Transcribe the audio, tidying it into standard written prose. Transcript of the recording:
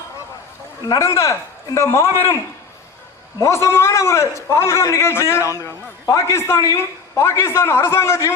நடந்த இந்த மாபெரும் மோசமான ஒரு பஹல்காம் நிகழ்ச்சியை பாகிஸ்தானையும் பாகிஸ்தான் அரசாங்கத்தையும்.